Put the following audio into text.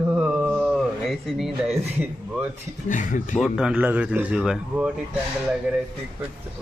तो ऐसी नींद आई थी बहुत ही। बहुत ठंड लग रही थी नसीब भाई। बहुत ही ठंड लग रही थी कुछ।